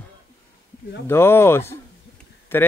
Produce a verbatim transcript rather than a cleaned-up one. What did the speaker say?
Dos.